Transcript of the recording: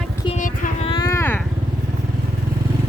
โอเคค่ะ